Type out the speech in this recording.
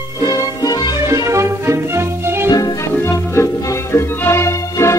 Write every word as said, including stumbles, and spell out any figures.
(no speech)